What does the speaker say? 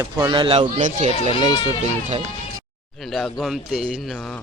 Phone allowed નથી એટલે નહીં શૂટિંગ થાય. ફ્રેન્ડ, આ ગોમતીનો.